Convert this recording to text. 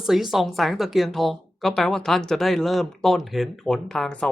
สีส่องแสงตะเกียงทอง ก็แปลว่าท่านจะได้เริ่มต้นเห็นหนทางส